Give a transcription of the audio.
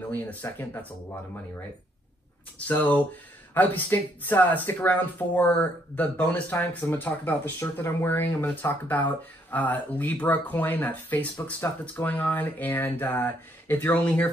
Million a second. That's a lot of money, right? So I hope you stick around for the bonus time, because I'm going to talk about the shirt that I'm wearing. I'm going to talk about LibraCoin, that Facebook stuff that's going on. And if you're only here